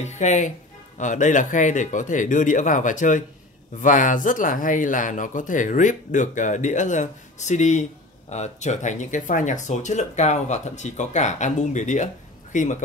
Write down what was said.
Khe, đây là khe để có thể đưa đĩa vào và chơi. Và rất là hay là nó có thể rip được đĩa CD trở thành những cái file nhạc số chất lượng cao và thậm chí có cả album bìa đĩa khi mà các